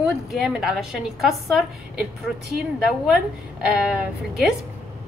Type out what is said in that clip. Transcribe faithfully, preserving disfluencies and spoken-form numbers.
جامد علشان يكسر البروتين دون آه، في الجسم.